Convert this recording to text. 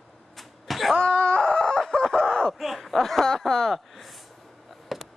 Oh!